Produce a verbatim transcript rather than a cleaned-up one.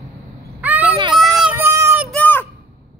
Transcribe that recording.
Can I?